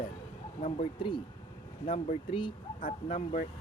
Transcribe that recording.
Number 3, number 3 at number